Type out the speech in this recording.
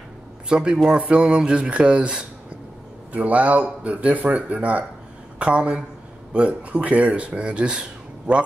Some people aren't feeling them just because they're loud, they're different, they're not common, but who cares, man? Just rock.